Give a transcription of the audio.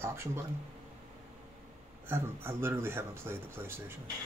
Option button? I literally haven't played the PlayStation.